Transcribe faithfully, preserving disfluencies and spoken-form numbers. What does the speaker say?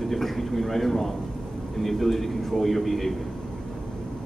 The difference between right and wrong, and the ability to control your behavior.